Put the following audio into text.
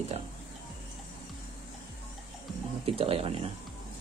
Kita. Nakita kaya kanina?